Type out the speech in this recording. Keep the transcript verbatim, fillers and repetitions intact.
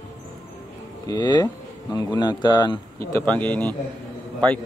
Okey, menggunakan kita panggil ini pipe.